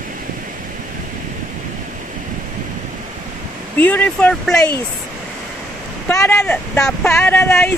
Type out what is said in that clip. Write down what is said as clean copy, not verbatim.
Beautiful place. The paradise.